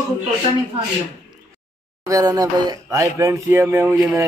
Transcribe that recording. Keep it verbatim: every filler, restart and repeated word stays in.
मेरा ना भाई, हाय फ्रेंड्स, ये मैं हूँ, ये मेरा।